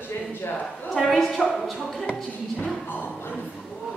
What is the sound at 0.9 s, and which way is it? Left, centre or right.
A woman's voice, centre.